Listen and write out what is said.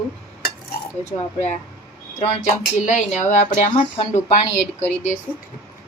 તો જો આપણે આ 3 ચમચી લઈને હવે આપણે આમાં ઠંડુ પાણી એડ કરી દઈશું.